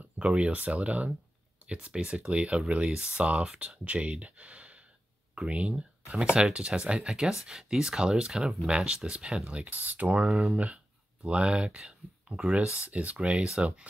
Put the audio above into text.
Goryeo Celadon. It's basically a really soft jade green. I'm excited to test. I guess these colors kind of match this pen, like Storm, black, Gris is gray. So